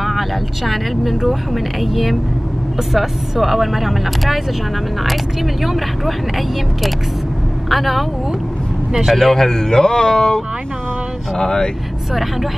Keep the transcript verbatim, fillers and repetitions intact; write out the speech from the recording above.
على ال channel بنروح ومنقيم قصص. So أول مرة عملنا fries، رجعنا عملنا ice cream، اليوم رح نروح نقيم cakes أنا و نجيب. Hello hello. Hi ناج. Hi. So رح نروح.